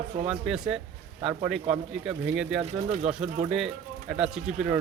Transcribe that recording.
প্রমাণ পেয়েছে। তারপরে কমিটিকে ভেঙে দেওয়ার জন্য যশোর বোর্ডে একটা চিঠি প্রেরণ।